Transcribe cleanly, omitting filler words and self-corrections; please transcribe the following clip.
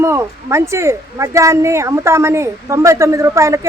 మంచి మద్యాన్ని అమ్ముతామని 99 రూపాయలకే.